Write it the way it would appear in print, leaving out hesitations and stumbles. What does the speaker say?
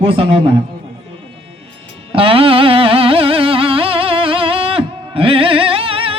ಕೂಸ್ ಅನ್ನೋದನ್ನ. ಆ. ಏ.